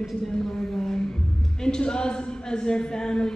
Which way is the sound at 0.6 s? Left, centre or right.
Left.